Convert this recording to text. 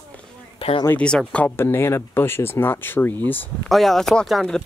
Apparently these are called banana bushes, not trees. Oh yeah, let's walk down to the